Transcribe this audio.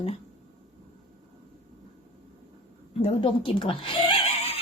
นะ เดี๋ยวดมกลิ่นก่อน